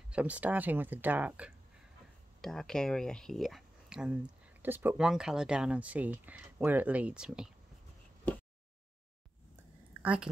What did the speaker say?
So I'm starting with a dark, dark area here and just put one colour down and see where it leads me. I can